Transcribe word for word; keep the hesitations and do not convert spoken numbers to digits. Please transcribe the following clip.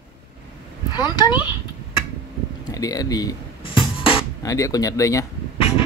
本当に？ Đĩa thì đấy, đĩa của Nhật đây nhá.